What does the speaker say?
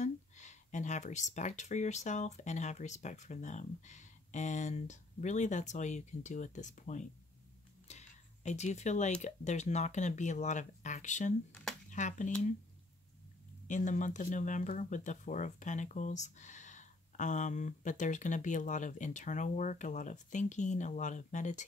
And have respect for yourself and have respect for them. And really, that's all you can do at this point. I do feel like there's not going to be a lot of action happening in the month of November with the Four of Pentacles. But there's going to be a lot of internal work, a lot of thinking, a lot of meditation.